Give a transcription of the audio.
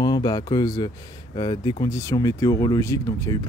À cause des conditions météorologiques, donc il y a eu